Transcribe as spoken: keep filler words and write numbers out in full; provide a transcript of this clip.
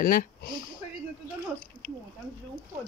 Ну, Пуха, видно, туда нос пихнул, там же уход.